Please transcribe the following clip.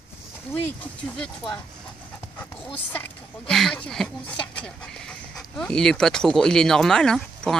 Oui, qui tu veux, toi? Gros sac, regarde-moi ce gros sac là. Hein? Il est pas trop gros, il est normal, hein, pour